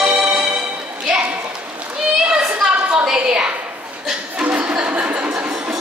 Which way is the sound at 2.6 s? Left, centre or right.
Right.